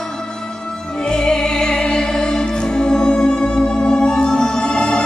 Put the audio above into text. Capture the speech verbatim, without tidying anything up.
Et